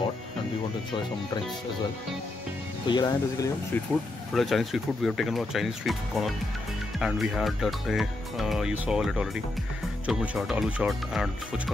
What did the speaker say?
And we want to enjoy some drinks as well. So here I am basically street food, today Chinese street food. We have taken our Chinese street food corner and we had today, you saw it already, churmur chaat, aloo chaat and fuchka.